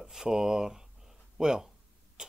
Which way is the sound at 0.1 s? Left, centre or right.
Centre.